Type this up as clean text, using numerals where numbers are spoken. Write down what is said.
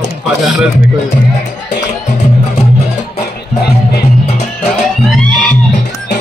बाजार से कोई।